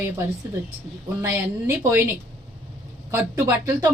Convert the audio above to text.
పరిస్థితి వచ్చింది. ఉన్నాయన్నీ పోయినాయి. కట్టుబట్టలతో.